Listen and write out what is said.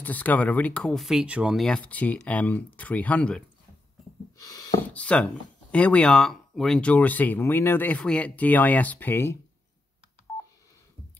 Discovered a really cool feature on the FTM300. So here we are, we're in dual receive, and we know that if we hit DISP,